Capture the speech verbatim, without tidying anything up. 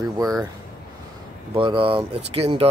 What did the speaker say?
Everywhere. But um, it's getting done.